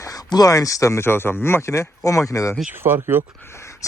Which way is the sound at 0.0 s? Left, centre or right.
Left.